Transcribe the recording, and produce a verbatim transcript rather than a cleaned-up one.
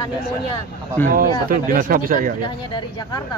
Animonya. Hmm. Oh, betul, Dinas Tidak bisa ya, ya. Hanya dari Jakarta.